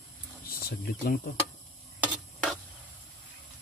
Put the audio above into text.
Saglit lang to.